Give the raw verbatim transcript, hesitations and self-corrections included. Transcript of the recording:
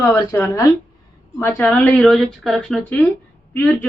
Our channel. మా ఛానల్లో ఈరోజు వచ్చి కలెక్షన్ వచ్చి ప్యూర్.